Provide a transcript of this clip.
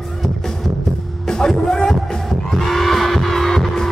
Are you ready?